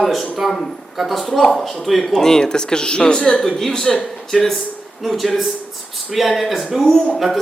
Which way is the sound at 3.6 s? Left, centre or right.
Centre.